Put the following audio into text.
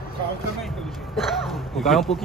O carro também, pelo jeito. O carro é um pouquinho.